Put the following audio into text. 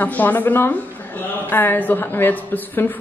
Nach vorne genommen. Also hatten wir jetzt bis 5